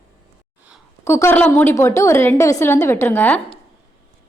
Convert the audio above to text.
குக்கரில் மூடி போட்டு ஒரு 2 விசில் வந்து விட்டுருங்க.